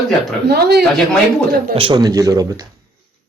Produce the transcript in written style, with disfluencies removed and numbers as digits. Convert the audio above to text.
Як правильно? Ну, але так як має бути. Треба. А що в неділю робите?